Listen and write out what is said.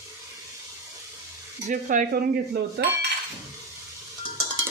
जे फ्राय करून घेतलं होतं.